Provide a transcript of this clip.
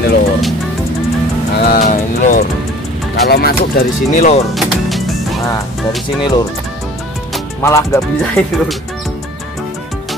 Ini lur. Nah, ini lur. Kalau masuk dari sini lur. Nah, dari sini lur. Malah nggak bisa ini lur.